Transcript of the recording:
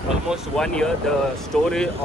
Almost 1 year, the store.